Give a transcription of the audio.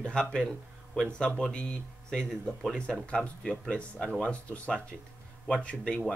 Happen when somebody says it's the police and comes to your place and wants to search it? What should they want?